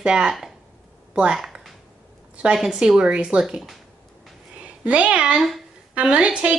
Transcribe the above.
That black so I can see where he's looking. Then I'm going to take